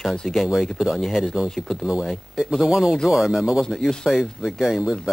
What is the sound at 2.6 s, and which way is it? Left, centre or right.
Speech, centre.